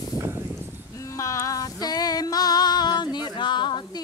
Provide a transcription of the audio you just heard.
Mate mani rati.